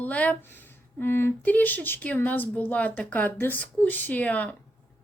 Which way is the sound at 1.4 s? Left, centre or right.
Left.